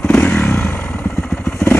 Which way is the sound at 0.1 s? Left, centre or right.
Left.